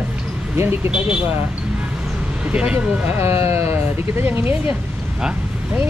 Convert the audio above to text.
Yang dikit aja, Pak. Dikit aja, Bu. Dikit aja yang ini aja. Hah? Yang ini.